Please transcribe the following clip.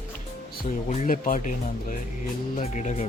So ಒಳ್ಳೆ part ಏನಂದರೆ, ಈ ಎಲ್ಲ ಗಿಡಗಳು.